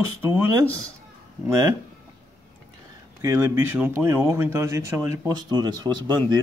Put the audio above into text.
Posturas, né? Porque lebiste não põe ovo, então a gente chama de postura. Se fosse bandeira,